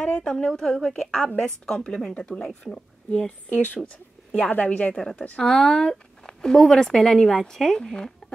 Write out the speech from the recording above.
તમને એવું થયું હોય કે આ બેસ્ટ કોમ્પ્લિમેન્ટ હતું લાઈફનું? યસ. એ શું છે? યાદ આવી જાય તરત જ. બહુ વર્ષ પહેલાંની વાત છે.